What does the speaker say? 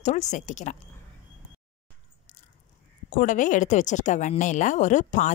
தூள் சேர்த்திக்கிறேன். கூடவே எடுத்து வச்சுருக்க வெண்ணெயில் ஒரு பாதி.